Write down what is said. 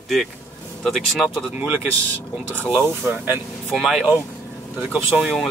Dik. Dat ik snap dat het moeilijk is om te geloven. En voor mij ook. Dat ik op zo'n jonge